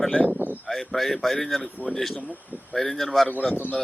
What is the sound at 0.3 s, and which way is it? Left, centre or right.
Speech, right.